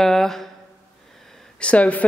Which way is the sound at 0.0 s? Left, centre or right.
Centre.